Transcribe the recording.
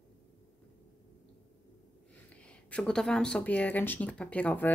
Przygotowałam sobie ręcznik papierowy.